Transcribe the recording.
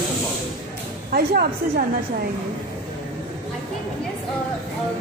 Ayesha, आपसे जानना चाहेंगे। I think yes.